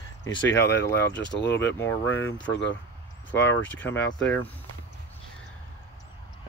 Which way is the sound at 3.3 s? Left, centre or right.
Centre.